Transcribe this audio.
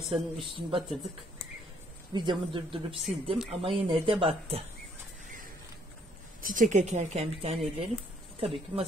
Masanın üstünü batırdık. Videomu durdurup sildim ama yine de battı. Çiçek ekerken bir tane ellerim. Tabii ki.